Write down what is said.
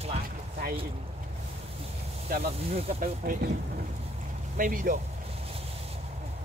วางใจอิง จะลดเงินก็เตอะไป ไม่มีดอก.